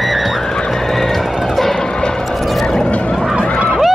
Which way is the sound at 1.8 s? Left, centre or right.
Left.